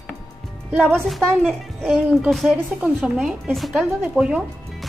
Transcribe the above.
La base está en cocer ese consomé, ese caldo de pollo.